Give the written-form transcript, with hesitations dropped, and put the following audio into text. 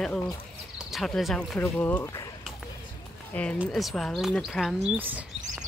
Little toddlers out for a walk as well in the prams.